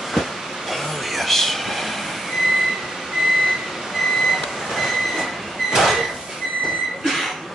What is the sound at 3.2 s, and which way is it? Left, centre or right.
Vehicle, centre.